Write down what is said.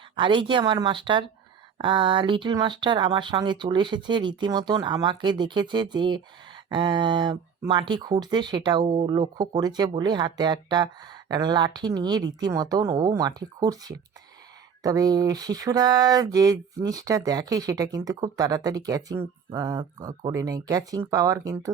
আর এই যে আমার master, little master আমার সঙ্গে চলে এসেছে, রীতিমতন আমাকে দেখেছে যে মাটি খুঁড়তে, সেটা ও লক্ষ্য করেছে বলে হাতে একটা লাঠি নিয়ে রীতিমতন ও মাটি খুঁড়ছে। তবে শিশুরা যে জিনিসটা দেখে সেটা কিন্তু খুব তাড়াতাড়ি ক্যাচিং করে নেয়, ক্যাচিং পাওয়ার কিন্তু।